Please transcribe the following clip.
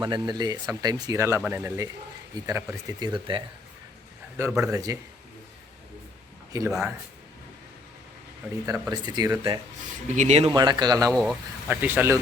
ಮನೆಯಲ್ಲಿ ಸಮ್ಟೈಮ್ಸ್ ಇರಲ್ಲ, ಮನೆಯಲ್ಲಿ ಈ ಥರ ಪರಿಸ್ಥಿತಿ ಇರುತ್ತೆ. ಡೋರ್ ಬಡ್ದ್ರಜ್ಜಿ ಇಲ್ವಾ? ನೋಡಿ, ಈ ಥರ ಪರಿಸ್ಥಿತಿ ಇರುತ್ತೆ. ಈಗ ಇನ್ನೇನು ಮಾಡೋಕ್ಕಾಗಲ್ಲ ನಾವು. ಅಟ್ಲೀಸ್ಟ್ ಅಲ್ಲಿ.